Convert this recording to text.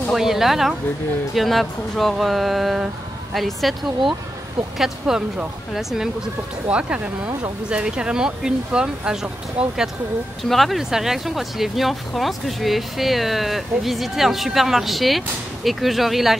Vous voyez là, il y en a pour genre, allez, 7 euros pour 4 pommes, genre. Là, c'est même c'est pour 3 carrément. Genre, vous avez carrément une pomme à genre 3 ou 4 euros. Je me rappelle de sa réaction quand il est venu en France, que je lui ai fait visiter un supermarché et que genre il a